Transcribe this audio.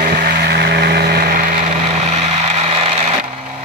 (no speech)